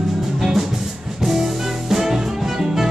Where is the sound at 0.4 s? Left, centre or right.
Centre.